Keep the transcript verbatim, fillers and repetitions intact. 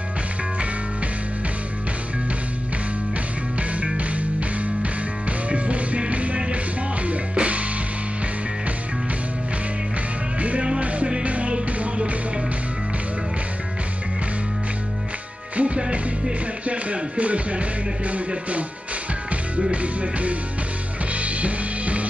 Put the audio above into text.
És most jön minden egyes hang! Mivel ma este még nem hallottuk a hangotokat, muszáj ezt így szépen csendben, közösen elénekelnünk ezt a bőrös kis refrént.